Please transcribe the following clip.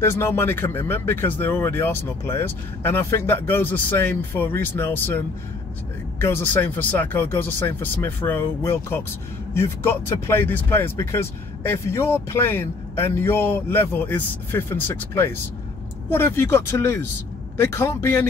There's no money commitment because they're already Arsenal players. And I think that goes the same for Reiss Nelson, goes the same for Saka, goes the same for Smith Rowe, Wilcox. You've got to play these players because if you're playing and your level is 5th and 6th place, what have you got to lose? They can't be any